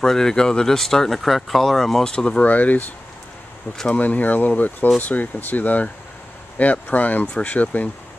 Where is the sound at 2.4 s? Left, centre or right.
Left.